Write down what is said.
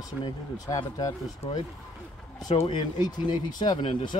Decimated, its habitat destroyed. So in 1887, in December,